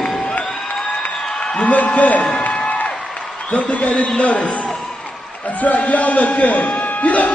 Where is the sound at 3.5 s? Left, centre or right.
Left.